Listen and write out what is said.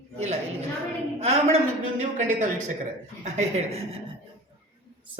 ಇಲ್ಲ, ಇಲ್ಲಿ. ಹಾಂ ಮೇಡಮ್, ನೀವು ಖಂಡಿತ ವೀಕ್ಷಕರೇ. ಹೇಳಿ.